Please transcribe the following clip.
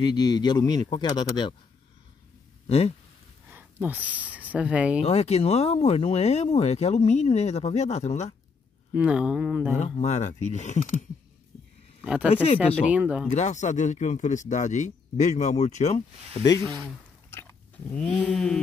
De alumínio. Qual que é a data dela? Né? Nossa, essa velha, hein? Olha aqui, não é, amor, não é, amor. É que é alumínio, né? Dá pra ver a data, não dá? Não, não dá. Não? Maravilha. Ela tá até se abrindo, ó. Graças a Deus eu tive uma felicidade aí. Beijo, meu amor, te amo. Beijo.